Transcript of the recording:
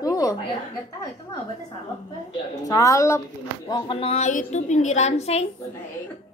Tuh. Nggak tahu itu mah obatnya salep kan. Salep. Wong kena itu pinggiran seng. Baik.